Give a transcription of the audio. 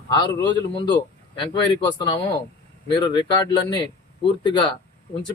6 రోజుల ముందు ఎంక్వైరీకి వస్తున్నాము, మీరు రికార్డులన్నీ పూర్తిగా ఉంచి.